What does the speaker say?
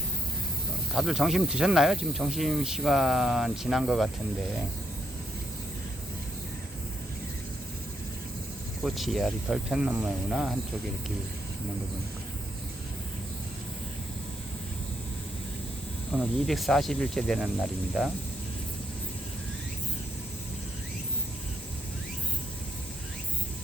다들 점심 드셨나요? 지금 점심시간 지난 것 같은데. 꽃이 아직 덜 폈는 모양이구나. 한쪽에 이렇게 있는 거 보니까. 오늘 240일째 되는 날입니다.